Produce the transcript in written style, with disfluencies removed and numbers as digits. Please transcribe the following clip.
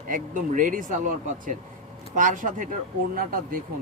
একদম রেডি সালোয়ার পাচ্ছেন। তার সাথে এটার ওড়নাটা দেখুন।